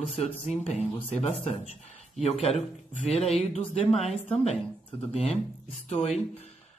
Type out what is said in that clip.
Seu desempenho, gostei bastante. E eu quero ver aí dos demais também, tudo bem? Estou.